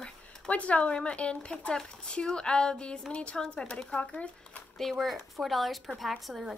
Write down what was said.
Went to Dollarama and picked up two of these mini tongs by Betty Crocker. They were $4 per pack, so they're like